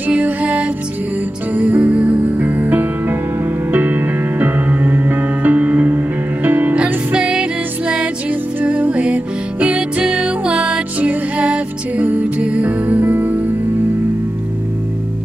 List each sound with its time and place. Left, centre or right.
0.0 s music: right
7.1 s music: centre
7.9 s music: right